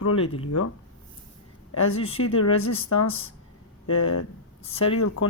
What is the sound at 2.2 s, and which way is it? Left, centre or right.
Speech, left.